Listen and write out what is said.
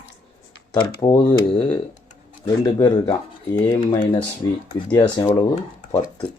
தற்போது ரெண்டு பேர் இருக்கான். ஏ மைனஸ் பி வித்தியாசம் எவ்வளவு? 10.